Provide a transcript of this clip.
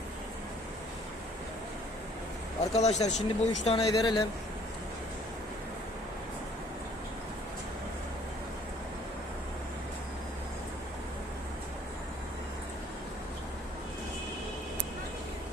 Arkadaşlar şimdi bu 3 taneyi verelim.